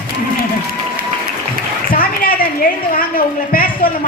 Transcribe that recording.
சாமிநாதன் எழுந்து வாங்க, உங்களை பேச சொல்ல.